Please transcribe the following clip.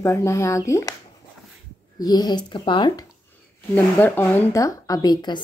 बढ़ना है आगे। ये है इसका part number on the abacus.